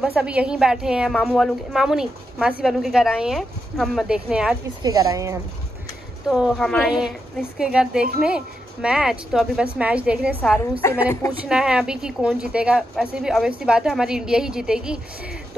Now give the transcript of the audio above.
बस अभी यहीं बैठे हैं, मामू वालों के, मामू नहीं मासी वालों के घर आए हैं हम देखने। आज किसके घर आए हैं हम, तो हम आए हैं इसके घर देखने मैच। तो अभी बस मैच देखने, सारू से मैंने पूछना है अभी कि कौन जीतेगा। वैसे भी ऑब्वियसली बात है हमारी इंडिया ही जीतेगी। तो।